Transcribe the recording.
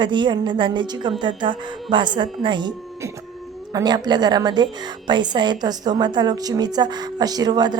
कधीही अन्नधान्याची कमतरता भासत नाही आणि आपल्या घरामध्ये पैसा येत असतो. माता लक्ष्मीचा आशीर्वाद.